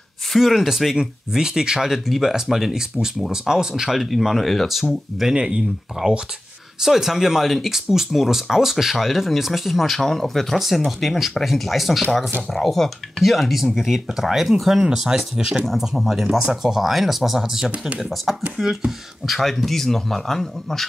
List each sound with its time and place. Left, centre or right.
0.4 s speech: centre
1.9 s speech: centre
4.8 s speech: centre
13.7 s speech: centre